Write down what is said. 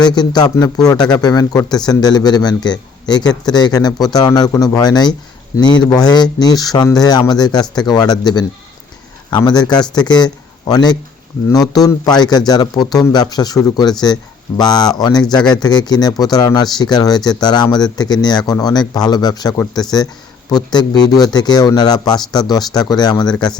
কিন্তু আপনি পুরো টাকা পেমেন্ট করতেছেন ডেলিভারি ম্যানকে। এক্ষেত্রে এখানে প্রতারণার কোনো ভয় নাই। নির্ভয়ে নিঃসন্দেহে আমাদের কাছ থেকে অর্ডার দেবেন। আমাদের কাছ থেকে অনেক নতুন পাইকার যারা প্রথম ব্যবসা শুরু করেছে বা অনেক জায়গায় থেকে কিনে প্রতারণার শিকার হয়েছে, তারা আমাদের থেকে নিয়ে এখন অনেক ভালো ব্যবসা করতেছে। প্রত্যেক ভিডিও থেকে ওনারা 5টা 10টা করে আমাদের কাছে।